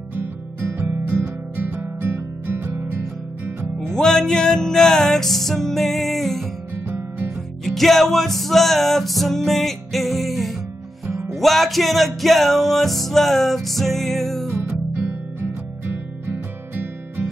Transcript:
When you're next to me, you get what's left of me. Why can't I get what's left of you?